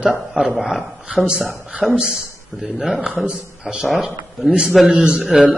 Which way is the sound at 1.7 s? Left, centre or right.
Right.